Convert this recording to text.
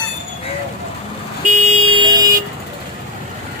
(no speech)